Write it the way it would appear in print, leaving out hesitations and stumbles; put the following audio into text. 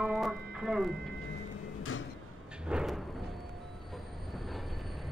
Doors closing.